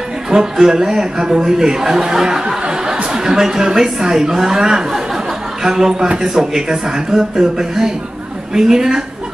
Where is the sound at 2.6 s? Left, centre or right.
Right.